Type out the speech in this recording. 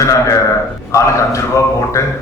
நாங்க ஆளுக்கு 5 ரூபா போட்டு.